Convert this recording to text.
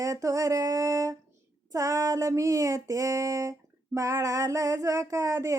थोर. चाल मी येते बाळाला झोका दे.